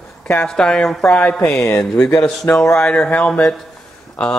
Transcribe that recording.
Cast iron fry pans. We've got a Snowrider helmet.